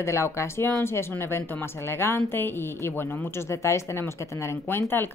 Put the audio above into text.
De la ocasión, si es un evento más elegante y bueno, muchos detalles tenemos que tener en cuenta.